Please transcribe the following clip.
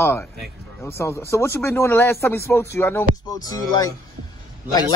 Thank you, bro. So what you been doing the last time we spoke to you? I know we spoke to you like.